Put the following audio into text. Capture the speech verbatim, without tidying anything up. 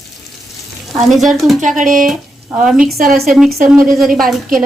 आणि जर तुमच्याकडे मिक्सर असेल, मिक्सरमध्ये जरी बारीक केलं.